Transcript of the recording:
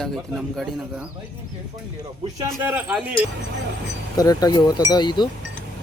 ಆಗೈತೆ ನಮ್ಮ ಗಾಡಿನಾಗ. ಕರೆಕ್ಟಾಗಿ ಹೋಗ್ತದ ಇದು.